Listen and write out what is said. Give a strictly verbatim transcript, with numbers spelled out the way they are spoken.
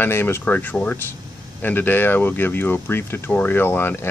My name is Craig Schwartz, and today I will give you a brief tutorial on